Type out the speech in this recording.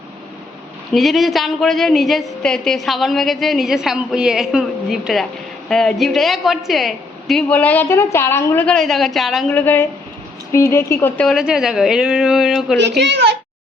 নিজে নিজে চান করেছে, নিজে সাবান মেখেছে, নিজে শ্যাম্পু ইয়ে জিভটা, হ্যাঁ জিভটা ইয়ে করছে। তুমি বলে গেছো না চার আঙ্গুলে করে, ওই দেখো চার আঙ্গুলে করে স্পিডে কি করতে বলেছে, দেখো এরম এরম এরম করলো কি।